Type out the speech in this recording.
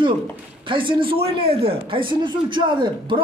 Qaysinisi o'ynaydi, qaysinisi uchadi?